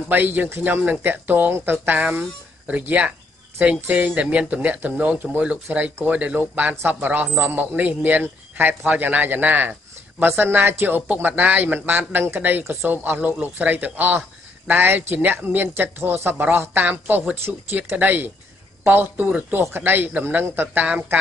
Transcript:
បីយើងខ្ញុំនឹងតាក់ទងទៅតាមរយៈផ្សេងផ្សេងដែលមានទំនាក់ទំនងជាមួយលោកស្រីគយដែលលោកបានសប្បុរសនាំមកនេះមានហេតុផលយ៉ាងណាយ៉ាងណា។ បើសិនណាជាឪពុកម្ដាយមិនបានដឹងក្តីក៏សូមអស់លោកលោកស្រីទាំងអស់ដែលជាអ្នកមានចិត្តធម៌សប្បុរសតាមប៉ុស្តិ៍វិទ្យុជាតិក្តី ប៉ុស្តិ៍ទូរទស្សន៍ក្តី ដំណឹងទៅតាមការ